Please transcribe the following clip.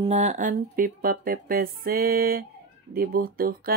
Penggunaan pipa PVC dibutuhkan.